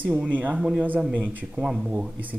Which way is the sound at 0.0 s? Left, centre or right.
Centre.